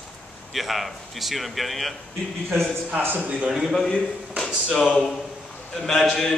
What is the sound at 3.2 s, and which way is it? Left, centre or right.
Speech, right.